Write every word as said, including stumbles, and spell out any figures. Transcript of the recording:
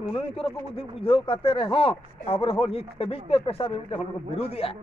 नुनंग चोरक को बुझाव काते ᱨᱮᱦᱚᱸ ᱟᱵᱚ ᱦᱚᱲ ᱱᱤᱛ ᱦᱟᱹᱵᱤᱡ ᱛᱮ ᱯᱮᱥᱟ ᱢᱤᱢᱤᱫᱴᱟᱝ ᱦᱚᱲ ᱠᱚ ᱵᱤᱨᱳᱫᱷᱮᱜᱼᱟ।